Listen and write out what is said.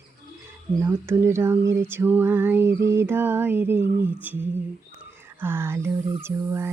নতুন রঙের ছোঁয়ায় হৃদয় রেঙেছে, আলোর জোয়ার।